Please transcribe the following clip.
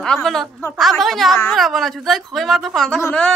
Abono, abono abura bona chujai khoi ma to khana ta khana.